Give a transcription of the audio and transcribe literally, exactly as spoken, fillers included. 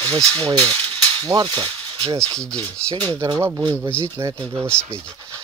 восьмое марта, женский день. Сегодня дрова будем возить на этом велосипеде.